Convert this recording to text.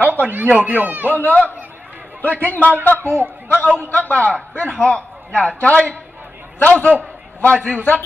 Cháu còn nhiều điều bỡ ngỡ. Tôi kính mong các cụ, các ông, các bà bên họ nhà trai giáo dục và dìu dắt.